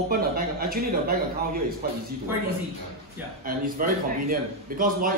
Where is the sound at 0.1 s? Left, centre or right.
Centre.